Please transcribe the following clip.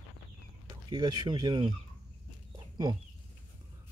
토끼가 숨 쉬는 콧구멍.